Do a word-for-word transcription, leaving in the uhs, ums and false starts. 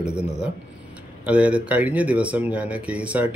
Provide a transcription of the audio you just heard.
എടുക്കുന്നത്. അതായത് കഴിഞ്ഞ ദിവസം ഞാൻ K S R.